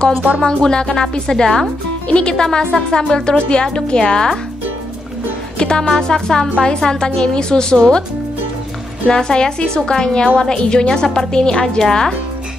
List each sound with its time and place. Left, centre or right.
0.4 s a woman's voice: centre
5.6 s a woman's voice: centre
9.0 s a woman's voice: centre